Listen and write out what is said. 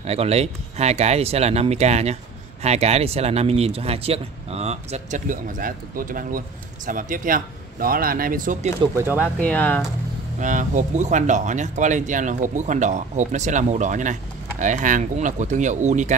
Đấy, còn lấy hai cái thì sẽ là 50k nhá. Hai cái thì sẽ là 50.000 cho hai chiếc này. Đó, rất chất lượng và giá cực tốt cho bác luôn. Sản phẩm tiếp theo đó là nay bên shop tiếp tục với cho bác cái hộp mũi khoan đỏ nhá. Các bác lên cho em là hộp mũi khoan đỏ, hộp nó sẽ là màu đỏ như này. Đấy, hàng cũng là của thương hiệu Unica.